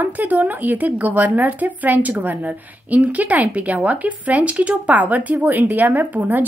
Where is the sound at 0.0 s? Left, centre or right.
Right.